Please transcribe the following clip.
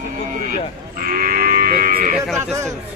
দেখছি, দেখানোর চেষ্টা করছি।